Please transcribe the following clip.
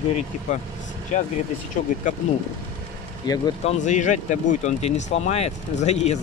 Говорит, типа, сейчас, говорит, если что, говорит, копну. Я говорю, он заезжать-то будет, он тебе не сломает заезд.